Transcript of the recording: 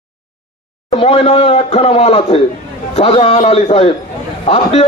ময়নায় একখানা মাল আছে, শাহজাহান আলী সাহেব, আপনিও।